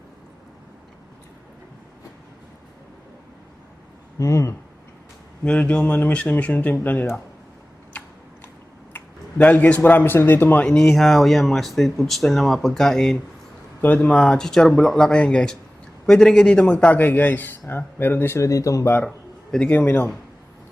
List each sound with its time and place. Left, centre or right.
4.2 s speech: left
5.5 s a man's voice: centre
9.4 s a man's voice: centre
10.7 s speech: centre
13.8 s a man's voice: centre; by 18.9 s left
19.0 s a sound: centre
19.6 s a man's voice: left